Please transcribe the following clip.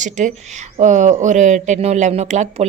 ஒரு 10 ஓ 11 o'clock போல்.